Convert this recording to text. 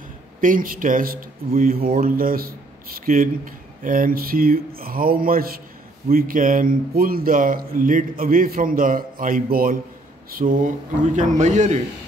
Pinch test, we hold the skin and see how much we can pull the lid away from the eyeball, so we can measure it.